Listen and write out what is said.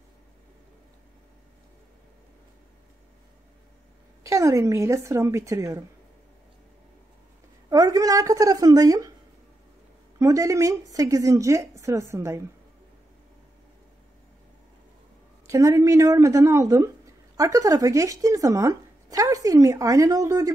Kenar ilmeğiyle sıramı bitiriyorum. Örgümün arka tarafındayım. Modelimin 8. sırasındayım. Kenar ilmeğini örmeden aldım. Arka tarafa geçtiğim zaman ters ilmeği aynen olduğu gibi